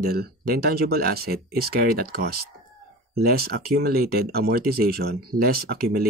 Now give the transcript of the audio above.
The intangible asset is carried at cost, less accumulated amortization, less accumulated.